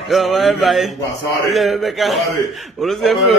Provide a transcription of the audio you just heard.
Bye bye. Ngwa, sorry. Emeka. Sorry. Oluzie.